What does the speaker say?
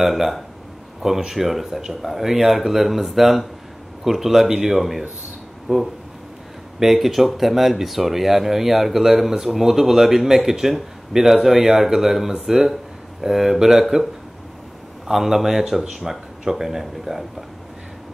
Konuşuyoruz acaba? Ön yargılarımızdan kurtulabiliyor muyuz? Bu belki çok temel bir soru. Yani ön yargılarımız, umudu bulabilmek için biraz ön yargılarımızı bırakıp anlamaya çalışmak çok önemli galiba.